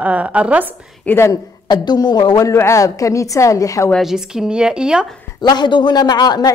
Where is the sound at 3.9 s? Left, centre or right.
Centre.